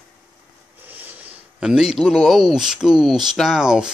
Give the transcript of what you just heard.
A neat little old school style